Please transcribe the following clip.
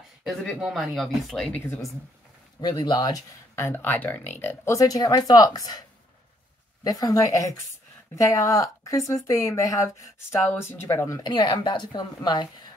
It was a bit more money, obviously, because it was really large and I don't need it. Also, check out my socks. They're from my ex. They are Christmas themed. They have Star Wars gingerbread on them. Anyway, I'm about to film my